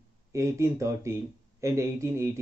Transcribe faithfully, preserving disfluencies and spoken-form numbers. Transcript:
eighteen thirteen and eighteen eighty.